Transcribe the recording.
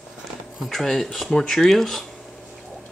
Want to try some more Cheerios?